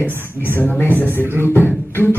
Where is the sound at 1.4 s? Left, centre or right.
Left.